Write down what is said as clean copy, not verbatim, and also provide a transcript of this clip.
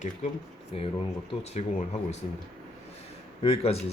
있게끔 이런 것도 제공을 하고 있습니다. 여기까지.